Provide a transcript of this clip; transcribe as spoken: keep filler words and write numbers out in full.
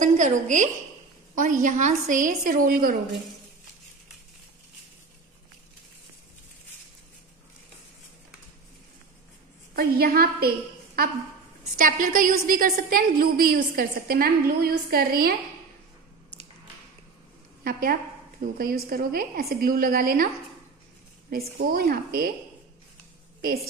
Open करोगे और यहाँ से इसे रोल करोगे। और यहाँ पे आप स्टेपलर का यूज भी कर सकते हैं, ग्लू भी यूज कर सकते हैं। Ma'am glue use कर रही हैं, यहाँ पे आप ग्लू का यूज करोगे, ऐसे ग्लू लगा लेना और इसको यहाँ पे पेस्ट।